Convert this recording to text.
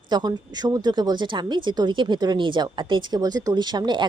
তখন সমুদ্রকে বলছে ঠাম্মি যে তরিকে ভেতরে নিয়ে যাও, আর তেজকে বলছে তরির সামনে।